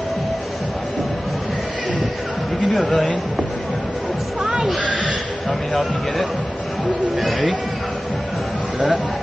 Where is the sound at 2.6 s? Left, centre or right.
Centre.